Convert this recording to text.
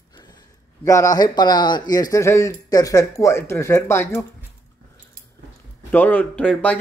Garaje para... Y este es el tercer baño. Todos los tres baños.